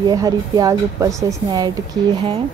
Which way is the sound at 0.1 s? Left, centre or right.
Centre.